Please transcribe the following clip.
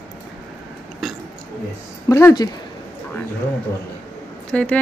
ଭଲ ଲାଗୁଛି? ଝୋଳ ମୋତେ ଭଲ ଲାଗେ। ସେଇଥିପାଇଁ।